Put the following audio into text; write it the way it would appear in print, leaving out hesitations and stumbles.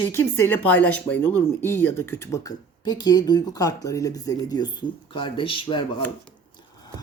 Kimseyle paylaşmayın, olur mu? İyi ya da kötü bakın. Peki duygu kartlarıyla bize ne diyorsun? Kardeş ver bakalım.